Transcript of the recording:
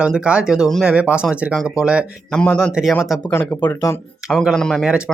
வந்து கார்த்தி வந்து உண்மையாகவே பாசம் வச்சுருக்காங்க போல், நம்ம தான் தெரியாமல் தப்பு கணக்கு போட்டுட்டோம், அவங்கள நம்ம மேரேஜ்.